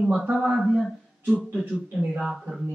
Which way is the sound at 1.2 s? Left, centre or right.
Centre.